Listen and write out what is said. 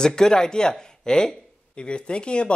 It's a good idea, eh? If you're thinking about